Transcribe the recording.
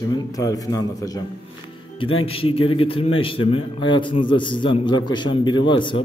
İşlemin tarifini anlatacağım. Giden kişiyi geri getirme işlemi, hayatınızda sizden uzaklaşan biri varsa